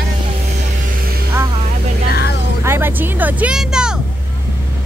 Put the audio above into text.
Ajá, es verdad. Ahí va Chindo, ¡Chindo!